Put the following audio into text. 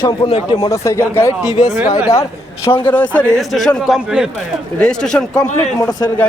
সম্পূর্ণ একটি মোটরসাইকেল গাড়ি টিভিএস রাইডার, সঙ্গে রয়েছে registration complete motorcycle গাড়ি।